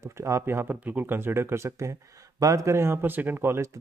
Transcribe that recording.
तो आप यहाँ पर बिल्कुल कंसिडर कर सकते हैं। बात करें यहाँ पर सेकंड कॉलेज, तो।